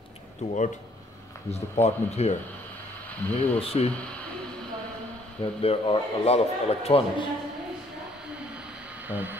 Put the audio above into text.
Toward this department here. And here you will see that there are a lot of electronics. And